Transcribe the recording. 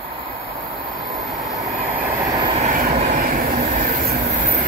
(no speech)